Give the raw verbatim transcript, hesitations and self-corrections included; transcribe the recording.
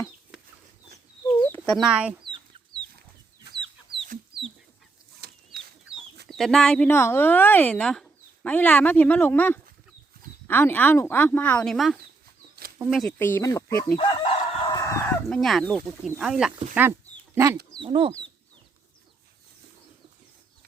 อู้แต่นาย แต่นายพี่น้องเอ้ยเนาะมาอีหลามาพี่มาลงมา เอานี่เอาลูกเอามาเอานี่มา พวกแม่สิตีมันบักเพชรนี่ มันหยาดลูกกูกินเอาอีหละนั่นนั่นมาโน่